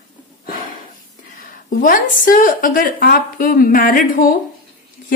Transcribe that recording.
Once अगर आप married हो।